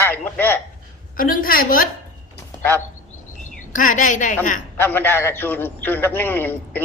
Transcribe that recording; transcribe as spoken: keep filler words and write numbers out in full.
ายหมดเด้อ เอาหนึ่งถ่ายเบิร์ด ครับ ค่ะได้ได้ค่ะ ธรรมดากับศูนย์ศูนย์กับหนึ่งนี่เป็น